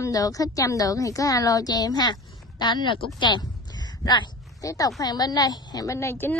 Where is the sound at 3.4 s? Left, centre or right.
Left.